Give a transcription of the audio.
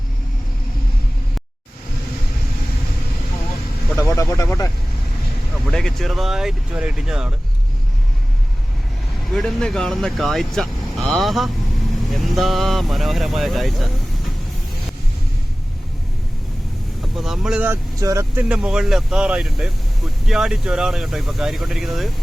പോട്ടെ പോട്ടെ പോട്ടെ പോട്ടെ. ഇവിടെയൊക്കെ ചെറുതായിട്ട് ചുരം ഇടിഞ്ഞതാണ്. ഇവിടുന്ന് കാണുന്ന കാഴ്ച, ആഹാ എന്താ മനോഹരമായ കാഴ്ച. അപ്പൊ നമ്മളിതാ ചുരത്തിന്റെ മുകളിൽ എത്താറായിട്ടുണ്ട്. കുറ്റ്യാടി ചുരാണ് കേട്ടോ ഇപ്പൊ കയറിക്കൊണ്ടിരിക്കുന്നത്.